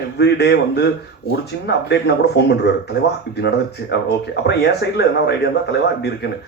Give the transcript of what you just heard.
Everyday வந்து ஒரு சின்ன அப்டேட்னா கூட ஃபோன் பண்ணுவார், தலைவா இப்படி நடந்துச்சு, ஓகே. அப்புறம் என் சைடில் எதனா ஒரு ஐடியா இருந்தால் தலைவா இப்படி இருக்குன்னு.